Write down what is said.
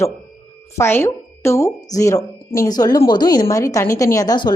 5 2 0. நீங்கள் சொல்லும்போதும் இது மாதிரி தனித்தனியாக தான்.